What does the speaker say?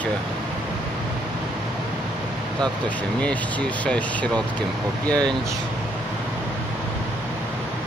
Tak to się mieści, 6 środkiem po 5.